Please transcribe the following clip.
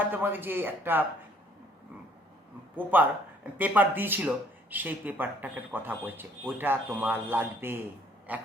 তোমাকে যে একটা পেপার দিয়েছিল, সেই পেপারটাকে কথা বলছে, ওইটা তোমার লাগবে।